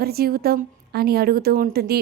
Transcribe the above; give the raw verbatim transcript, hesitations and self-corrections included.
జీవితం అని అడుగుతూ ఉంటుంది.